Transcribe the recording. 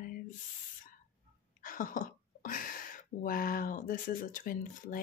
Wow, this is a twin flame.